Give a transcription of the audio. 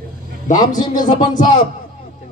धाम सिंह के सरपंच साहब।